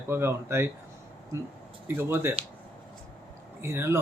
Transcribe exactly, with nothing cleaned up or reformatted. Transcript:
ఎక్కువగా ఉంటాయి. ఇకపోతే ఈ నెలలో.